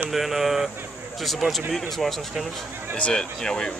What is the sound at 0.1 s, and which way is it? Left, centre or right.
Speech, centre.